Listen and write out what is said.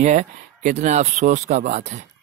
है। कितना अफसोस का बात है।